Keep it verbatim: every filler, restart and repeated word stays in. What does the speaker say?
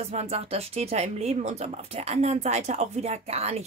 Dass man sagt, das steht da im Leben und so, aber auf der anderen Seite auch wieder gar nicht.